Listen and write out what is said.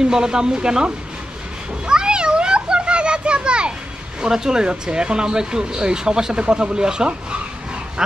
বলো তো আম্মু কেন? ওরা কোথায় যাচ্ছে আবার? ওরা চলে যাচ্ছে। এখন আমরা একটু এই সবার সাথে কথা বলি, আসো।